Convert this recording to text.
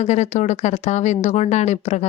നഗരത്തോട് കർത്താവ് എന്തുകൊണ്ടാണ് ഇപ്രകാരം